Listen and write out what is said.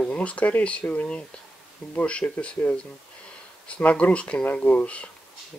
Ну, скорее всего, нет. Больше это связано с нагрузкой на голос.